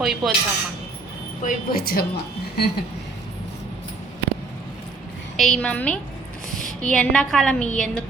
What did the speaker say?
పోయి పోచమ్మ. పోయి పోచమ్మ. ఏయ్ మమ్మీ, ఈ ఎండాకాలం ఈ ఎందుకు?